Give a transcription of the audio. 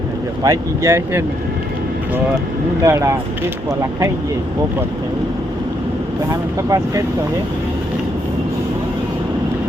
જે પાકી ગયા છે ને તો મુંડાડા ખિસકોલા ખાઈ ગયા, પોપટ છે. તો આનો તપાસ કરતો છે.